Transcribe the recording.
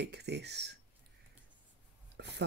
This.